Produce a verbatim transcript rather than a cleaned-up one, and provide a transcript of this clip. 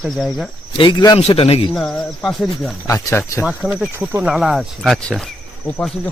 একটা জায়গা। এই গ্রাম সেটা নাকি? না, পাশেরই গ্রাম। আচ্ছা আচ্ছা। মাঝখানে একটা ছোট নালা আছে। আচ্ছা। ও পাশে।